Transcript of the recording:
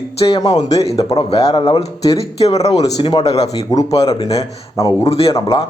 நிச்சயமாக வந்து இந்த படம் வேற லெவல் தெறிக்க விடுற ஒரு சினிமாட்டோகிராஃபி கொடுப்பார் அப்படின்னு நம்ம உறுதியாக நம்பலாம்.